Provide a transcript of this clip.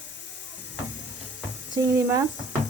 চিংড়ি মাছ।